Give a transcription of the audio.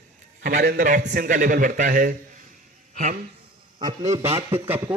हमारे अंदर ऑक्सीजन का लेवल बढ़ता है, हम अपने वात पित्त कफ को।